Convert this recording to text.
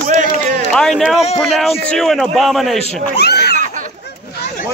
I now pronounce you an abomination.